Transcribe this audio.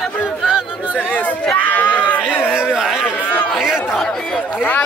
Ese es. Ahí está. Ahí.